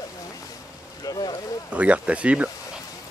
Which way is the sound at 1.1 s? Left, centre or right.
Left.